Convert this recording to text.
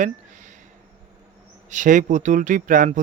সেই পুতুলটি প্রাণ।